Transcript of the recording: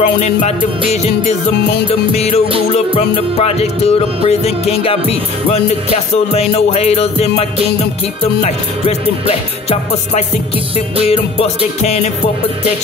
In my division, this a moon to me, the ruler from the projects to the prison. King I be, run the castle, ain't no haters in my kingdom, keep them nice, dressed in black, chop a slice and keep it with them, bust that cannon for protection.